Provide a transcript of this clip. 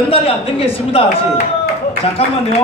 전달이 안 된 게 있습니다. 아직. 잠깐만요.